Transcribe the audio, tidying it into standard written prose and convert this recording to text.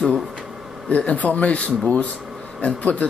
To the information booth and put it.